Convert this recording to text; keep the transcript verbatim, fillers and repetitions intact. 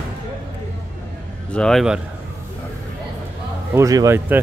Za ajvar. Uživajte.